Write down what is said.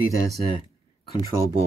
There's a control board.